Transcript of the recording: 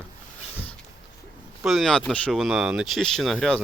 Понятно, що вона не чищена, грязна.